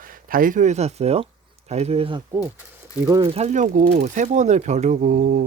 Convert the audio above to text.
다이소에 샀어요. 다이소에 샀고, 이거를 사려고 세 번을 벼르고.